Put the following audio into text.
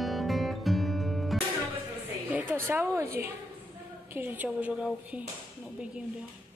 Eita, saúde. Aqui, gente, eu vou jogar aqui no biguinho dela.